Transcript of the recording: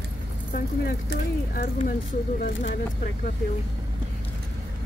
Pán Kubina, ktorý argument súdu vás najviac prekvapil?